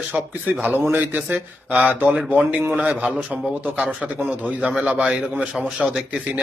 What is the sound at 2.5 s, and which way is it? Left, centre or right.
Speech, right.